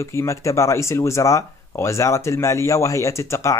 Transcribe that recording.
مكتب رئيس الوزراء ووزارة المالية وهيئة التقاعد.